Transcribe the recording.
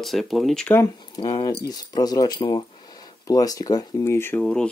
Плавничка из прозрачного пластика, имеющего